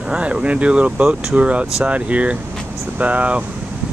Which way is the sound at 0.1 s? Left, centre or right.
Right.